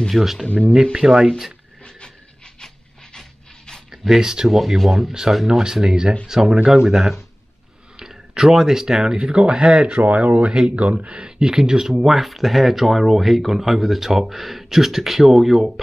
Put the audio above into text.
Just manipulate this to what you want, so nice and easy. So I'm going to go with that. Dry this down. If you've got a hairdryer or a heat gun, you can just waft the hairdryer or heat gun over the top just to cure your